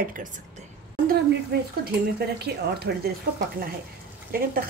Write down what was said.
Add कर सकते हैं। 15 मिनट में इसको धीमे पे रखिए और थोड़ी देर इसको पकना है, लेकिन।